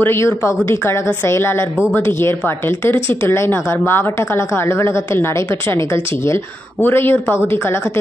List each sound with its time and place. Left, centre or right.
0.0 s a woman's voice: left